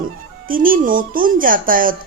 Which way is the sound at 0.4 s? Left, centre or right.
Right.